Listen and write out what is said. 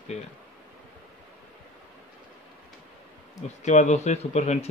है। उसके बाद दोस्तों ये सुपर फैंसी।